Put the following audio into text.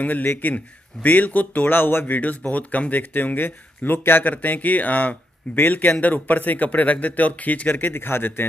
होंगे, लेकिन बेल को तोड़ा हुआ वीडियोस बहुत कम देखते होंगे। लोग क्या करते हैं कि बेल के अंदर ऊपर से ही कपड़े रख देते हैं और खींच करके दिखा देते हैं।